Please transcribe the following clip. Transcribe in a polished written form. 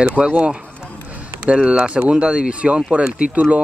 El juego de la segunda división por el título.